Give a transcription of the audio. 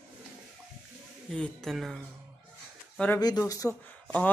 इतना। और अभी दोस्तों।